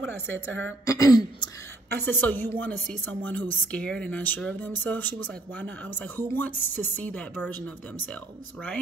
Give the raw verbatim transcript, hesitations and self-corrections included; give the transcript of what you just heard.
What I said to her, I said, so you want to see someone who's scared and unsure of themselves? She was like, why not? I was like, who wants to see that version of themselves, right?